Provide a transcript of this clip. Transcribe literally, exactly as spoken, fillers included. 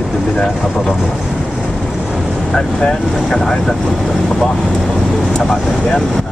من التظاهرات. الآن كالعادة كل صباح منذ سبعة أيام.